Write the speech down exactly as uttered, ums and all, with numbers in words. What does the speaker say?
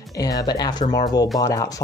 Uh, but after Marvel bought out